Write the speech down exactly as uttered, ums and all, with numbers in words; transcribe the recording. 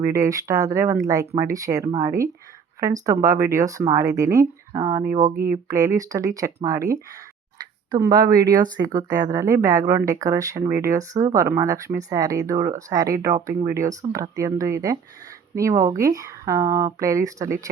Video ಇಷ್ಟ ಆದರೆ ಒಂದು ಲೈಕ್ ಮಾಡಿ, ಶೇರ್ ಮಾಡಿ. ಫ್ರೆಂಡ್ಸ್, ತುಂಬ ವಿಡಿಯೋಸ್ ಮಾಡಿದ್ದೀನಿ, ನೀವು ಹೋಗಿ ಪ್ಲೇಲಿಸ್ಟಲ್ಲಿ ಚೆಕ್ ಮಾಡಿ, ತುಂಬ ವೀಡಿಯೋಸ್ ಸಿಗುತ್ತೆ. ಅದರಲ್ಲಿ background decoration videos, Varamahalakshmi ಸ್ಯಾರಿದು sari dropping videos ಪ್ರತಿಯೊಂದು ಇದೆ. ನೀವು ಹೋಗಿ ಪ್ಲೇಲಿಸ್ಟಲ್ಲಿ ಚೆಕ್.